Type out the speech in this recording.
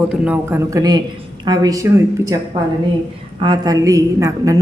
కనుకనే ఆ విషయం విప్పి చెప్పాలని ఆ తల్లి నన్ను.